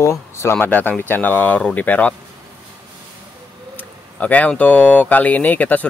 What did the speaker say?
Selamat datang di channel Rudi Perot. Oke, untuk kali ini kita sudah